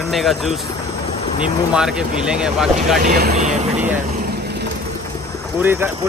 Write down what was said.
गन्ने का जूस नींबू मार के पी लेंगे। बाकी गाड़ी अपनी है खड़ी है, पूरे।